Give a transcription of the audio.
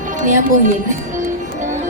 เนี่ยบ่เห็น